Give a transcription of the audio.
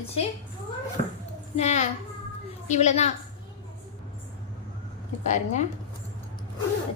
இவ்வளோ தான். பாருங்க.